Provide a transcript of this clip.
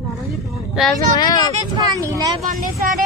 راس میں زیادہ سامان نہیں لے پاؤندے سارے۔